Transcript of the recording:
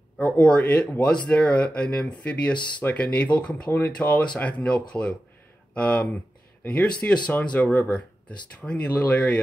Or was there an amphibious, like a naval component to all this? I have no clue. And here's the Isonzo River, this tiny little area.